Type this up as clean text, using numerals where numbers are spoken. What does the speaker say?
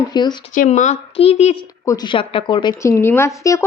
Confused যে মা কী দিয়ে কচু শাকটা করবে, চিংড়ি মাছ দিয়ে।